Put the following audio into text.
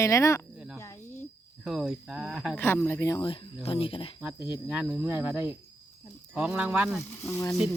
แล้วเนาะ เนาะ โอ้ยสาธุ ค่ำเลยพี่น้องเอ้ยตอนนี้ก็ได้ มาแต่เหตุงานเมื่อยๆมาได้ของรางวัล รางวัล สิ้น